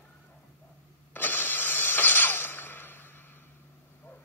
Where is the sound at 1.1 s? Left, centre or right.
Left.